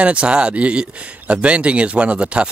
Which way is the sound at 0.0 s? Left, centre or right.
Right.